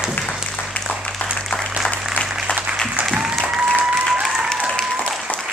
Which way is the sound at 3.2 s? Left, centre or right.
Centre.